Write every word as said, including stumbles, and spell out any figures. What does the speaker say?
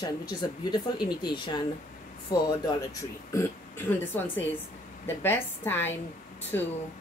Which is a beautiful imitation for Dollar Tree. This one says, the best time to